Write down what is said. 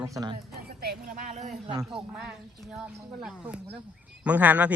ลงสนั่น สเตะมึงละมาเลย หลัดถงมา กินยอมมึง ก็หลัดถงมาแล้ว มึงหันมาพี้